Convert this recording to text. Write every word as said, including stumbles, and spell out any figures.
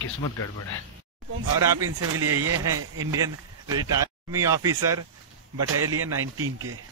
किस्मत गड़बड़ है। और आप इनसे मिलिए, ये हैं Indian retire officer battalion nineteen के।